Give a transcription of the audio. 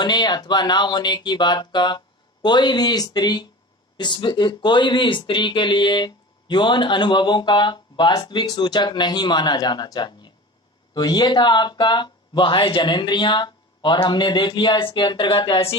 होने अथवा ना होने की बात का कोई भी स्त्री के लिए यौन अनुभवों का वास्तविक सूचक नहीं माना जाना चाहिए। तो ये था आपका बाह्य जननेंद्रियां, और हमने देख लिया इसके अंतर्गत ऐसी।